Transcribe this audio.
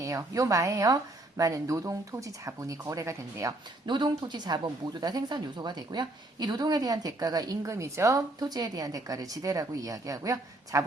요 마예요. 많은 노동, 토지, 자본이 거래가 된대요. 노동, 토지, 자본 모두 다 생산 요소가 되고요. 이 노동에 대한 대가가 임금이죠. 토지에 대한 대가를 지대라고 이야기하고요. 자본.